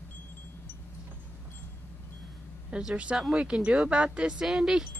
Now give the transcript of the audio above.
Is there something we can do about this, Sandy?